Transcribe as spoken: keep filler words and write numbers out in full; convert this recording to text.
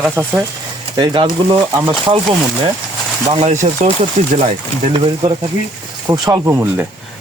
গাছ আছে। এই গাছগুলো আমরা স্বল্প মূল্যে বাংলাদেশের চৌষট্টি জেলায় ডেলিভারি করে থাকি খুব স্বল্প মূল্যে।